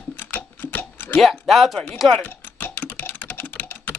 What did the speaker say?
Yeah, that's right, you got it.